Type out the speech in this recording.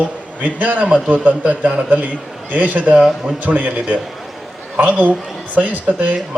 ವಿಜ್ಞಾನ ಮತ್ತು ತಂತ್ರಜ್ಞಾನದಲ್ಲಿ ದೇಶದ ಮುಂಚೂಣಿಯಲ್ಲಿದೆ ಹಾಗೂ ಸಹಿಷ್ಣುತೆ.